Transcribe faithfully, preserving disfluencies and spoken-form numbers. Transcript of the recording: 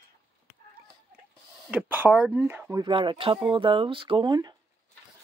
Departing, we've got a couple of those going.